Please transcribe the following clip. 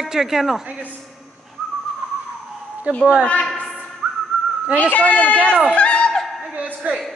To your kennel. Angus. Good boy. Angus, going to the kennel. Angus, great.